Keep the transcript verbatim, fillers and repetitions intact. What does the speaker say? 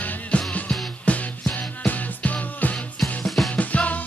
(no speech)